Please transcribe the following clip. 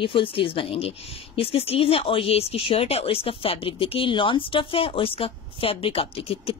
ये full sleeves बनेंगे। इसके स्लीव्स हैं और ये इसकी शर्ट है और इसका फैब्रिक देखिए, लॉन स्टफ है और इसका फैब्रिक आप देखिए।